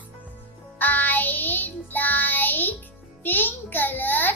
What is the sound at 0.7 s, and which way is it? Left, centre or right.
Child singing, left.